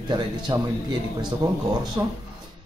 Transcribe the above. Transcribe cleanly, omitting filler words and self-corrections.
Mettere, diciamo, in piedi questo concorso.